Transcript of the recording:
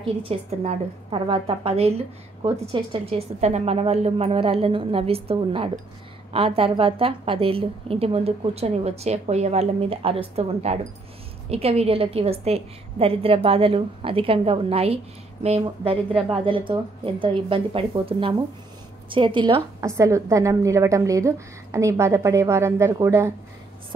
ఇది చేస్తున్నాడు. తర్వాత 10 ఏళ్ళు కోతి చేష్టలు చేస్తూ తన మనవళ్ళు మనవరాళ్లను నవ్విస్తూ ఉన్నాడు. ఆ తర్వాత 10 ఏళ్ళు ఇంటి ముందు కూర్చొని వచ్చే పోయే వాళ్ళ మీద అరుస్తూ ఉంటాడు. ఇక వీడియోలోకి వస్తే దరిద్ర బాధలు అధికంగా ఉన్నాయి. మేము దరిద్ర బాధలతో ఎంతో ఇబ్బంది పడిపోతున్నాము. చేతిలో అసలు ధనం నిలవటం లేదు అని బాధపడే వారందరూ కూడా.